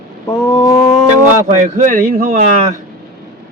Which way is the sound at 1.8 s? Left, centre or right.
Right.